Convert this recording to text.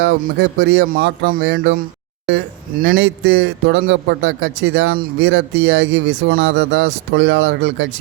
மிகப்பெரிய மாற்றம் வேண்டும் நினைத்து தொடங்கப்பட்ட கட்சிதான் வீரத்தியாகி விஸ்வநாததாஸ் தொழிலாளர்கள் கட்சி.